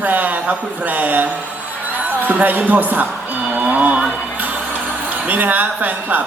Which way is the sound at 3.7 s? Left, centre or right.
Right.